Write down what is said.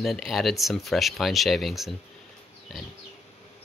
And then added some fresh pine shavings and